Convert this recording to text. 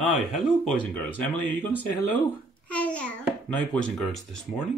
Hi, hello boys and girls. Emily, are you going to say hello? Hello. Now, boys and girls, this morning